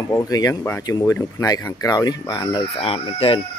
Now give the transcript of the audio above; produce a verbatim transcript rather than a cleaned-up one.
បងប្អូនឃើញអញ្ចឹងបាទជាមួយនឹងផ្នែកខាងក្រោយនេះបាទនៅស្អាតមែនទែន។